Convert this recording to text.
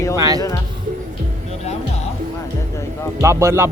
ไป ด้วยนะ เจอไปแล้วไม่เหรอ ไม่จะเจออีกรอบ รอบเบิร์ดรอบ